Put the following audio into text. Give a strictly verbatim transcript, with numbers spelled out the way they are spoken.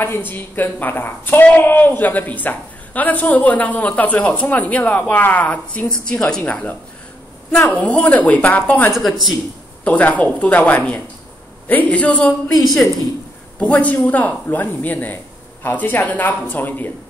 电机跟马达冲，所以他们在比赛。然后在冲的过程当中呢，到最后冲到里面了，哇，精精核进来了。那我们后面的尾巴包含这个颈都在后，都在外面。诶，也就是说粒线体不会进入到卵里面呢。好，接下来跟大家补充一点。